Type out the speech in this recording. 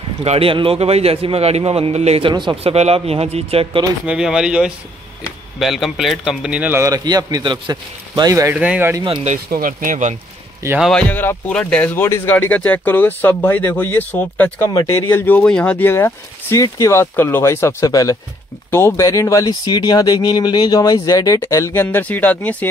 गाड़ी अनलॉक है भाई, जैसी मैं गाड़ी में अंदर लेके चलूँ सबसे पहले आप यहाँ चीज़ चेक करो, इसमें भी हमारी जो है welcome plate company ने लगा रखी है अपनी तरफ से। भाई बैठ गए हैं गाड़ी में अंदर, इसको करते हैं बंद। यहाँ भाई अगर आप पूरा डैशबोर्ड इस गाड़ी का चेक करोगे सब भाई देखो ये सॉफ्ट टच का मटेरियल जो वो यहाँ दिया गया। सीट की बात कर लो भाई, सबसे पहले टॉप वेरिएंट वाली सीट यहाँ देखने नहीं मिल रही है, जो हमारी Z8L के अंदर सीट आती है।